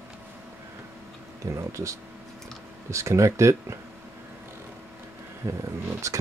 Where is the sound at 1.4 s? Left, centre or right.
Right.